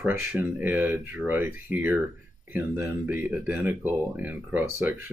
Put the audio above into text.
Depression edge right here can then be identical in cross-section.